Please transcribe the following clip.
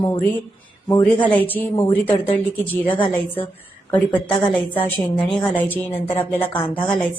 मोहरी घालायची. मोहरी तडतडली की जिरं घालायचं, कढीपत्ता घालायचा, शेंगदाणे घालायचे, नंतर आपल्याला कांदा घालायचा.